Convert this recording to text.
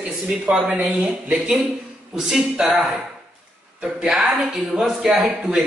किसी भी फॉर्म में नहीं है, लेकिन उसी तरह है। तो tan inverse क्या है? 2x।